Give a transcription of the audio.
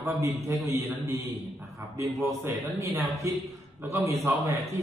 ว่า BIM เทคโนโลยีนั้นดีนะครับ BIM Process นั้นมีแนวคิด แล้วก็มีซอฟต์แวร์ที่